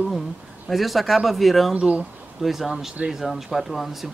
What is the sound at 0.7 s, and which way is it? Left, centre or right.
Speech, centre.